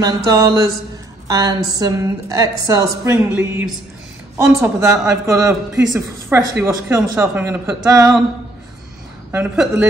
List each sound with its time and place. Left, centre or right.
0.0 s a woman's voice: centre
9.3 s a woman's voice: centre